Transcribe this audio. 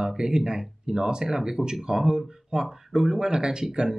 cái hình này thì nó sẽ là một cái câu chuyện khó hơn. Hoặc đôi lúc ấy là các anh chị cần.